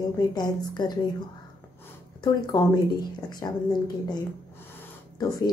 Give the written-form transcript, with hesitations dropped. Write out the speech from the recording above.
मैं डांस कर रही हूँ, थोड़ी कॉमेडी रक्षाबंधन के टाइम। तो फिर।